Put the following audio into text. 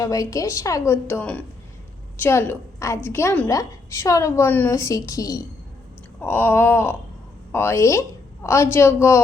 সবাইকে স্বাগতম। চলো আজকে আমরা স্বরবর্ণ শিখি। অ, অয়ে অজগর।